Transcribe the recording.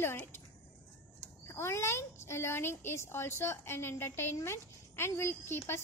Learn it. Online learning is also an entertainment and will keep us